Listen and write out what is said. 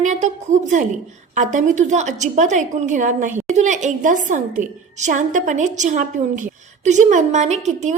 आता खूप झाली. आता मी तुझं अजिबात ऐकून घेणार नाही. मी तुला एकदाच सांगते, शांतपणे चहा पिऊन घे. तुझी मनमानी किती.